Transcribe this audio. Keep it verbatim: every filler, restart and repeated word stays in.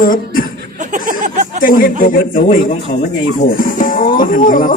ด โอ้ยบ่เบิดโอ้ยของเขามันใหญ่โพด โอ้ ว่าหันไปว่า